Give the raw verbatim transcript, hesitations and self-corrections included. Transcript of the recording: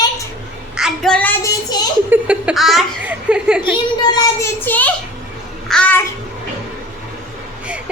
আর ডোলা দিয়েছে, আর ডিম ডোলা দিয়েছে, আর।